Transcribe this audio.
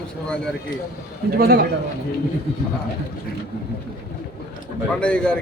గారికి, కొండయ్య గారికి.